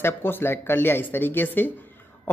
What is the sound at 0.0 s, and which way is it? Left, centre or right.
Speech, left.